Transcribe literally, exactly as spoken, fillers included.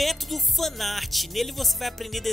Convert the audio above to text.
Método Fanart, nele você vai aprender a